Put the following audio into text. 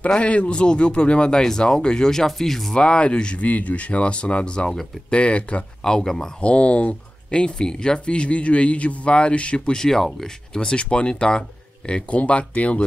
Para resolver o problema das algas, eu já fiz vários vídeos relacionados à alga peteca, alga marrom, enfim, já fiz vídeo aí de vários tipos de algas que vocês podem estar combatendo.